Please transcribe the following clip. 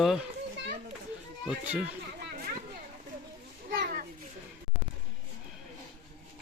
হচ্ছে।